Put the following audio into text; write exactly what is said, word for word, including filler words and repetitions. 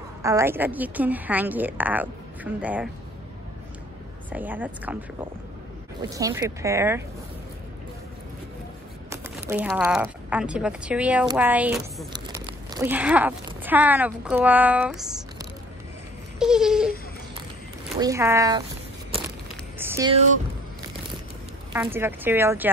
I like that you can hang it out from there. So yeah, that's comfortable. We came prepared. We have antibacterial wipes. We have a ton of gloves. We have two antibacterial gel.